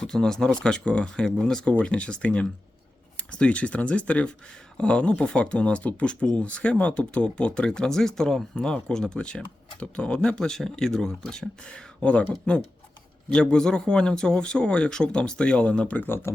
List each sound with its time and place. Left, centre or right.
0.1 s speech: centre
16.0 s speech: left